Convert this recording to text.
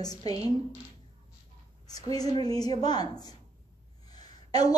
Pain. Squeeze and release your buns. A